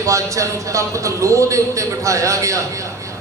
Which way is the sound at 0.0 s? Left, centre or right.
Right.